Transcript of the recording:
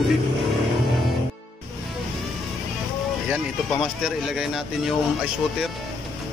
Ayan, ito pa master, ilagay natin yung ice water.